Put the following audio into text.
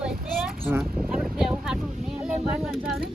હા. આપણે બેવું હાટું ને વાટવાનું જાવ ને.